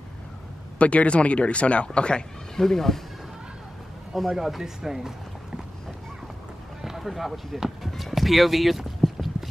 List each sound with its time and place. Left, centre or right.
0.7 s speech: left
2.5 s speech: centre
4.3 s speech: centre
6.8 s run: centre
7.1 s speech: centre